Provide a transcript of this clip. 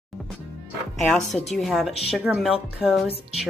I also do have Sugar Milk Co.'s